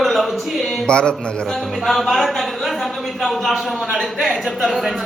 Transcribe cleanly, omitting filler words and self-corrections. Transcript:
వచ్చి భారత్ నగర్. భారత్ నగర్ లో సంఘమిత్ర వృద్ధాశ్రమం అని అడిగితే చెప్తారు ఫ్రెండ్స్.